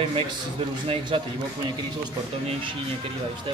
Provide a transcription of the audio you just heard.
Mix z různých řad Reeboků, některý jsou sportovnější, některý lifestyle.